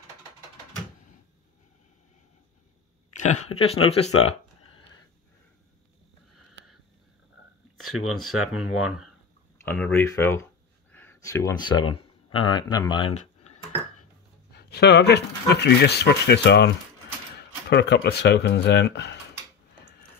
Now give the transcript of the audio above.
I just noticed that. 2171 on the refill. 217. Alright, never mind. So I've just literally just switched this on, put a couple of tokens in.